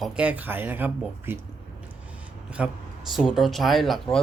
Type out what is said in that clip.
อแก้ไขนะครับบวกผิด นะครับ สูตรเราใช้หลักร้อย